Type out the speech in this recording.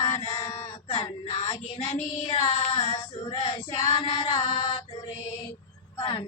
ಕಣ್ಣಾಗಿನ ನೀರ ಸುರಶಾನ ರಾತ್ರಿ.